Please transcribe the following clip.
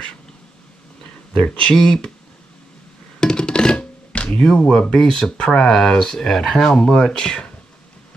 They're cheap. You will be surprised at how much.